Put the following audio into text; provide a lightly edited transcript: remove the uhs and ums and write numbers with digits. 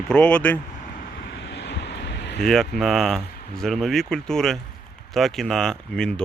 Проводи як на зернові культури, так і на.